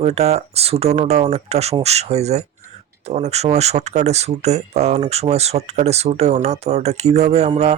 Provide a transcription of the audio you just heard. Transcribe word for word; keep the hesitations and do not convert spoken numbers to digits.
তো এটা ছুটানোটা অনেকটা সমস্যা হয়ে যায়। তো অনেক সময় শর্টকাটে ছুটে বা অনেক সময় শর্টকাটে ছুটেও না। তো ওটা কীভাবে আমরা।